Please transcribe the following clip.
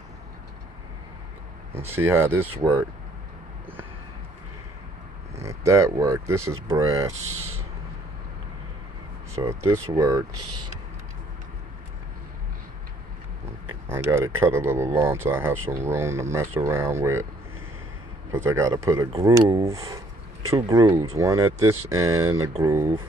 And see how this works. And if that worked, this is brass. So if this works, I got it cut a little long so I have some room to mess around with. Because I got to put a groove, two grooves, one at this end, a groove.